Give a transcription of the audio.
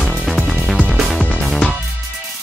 (no speech)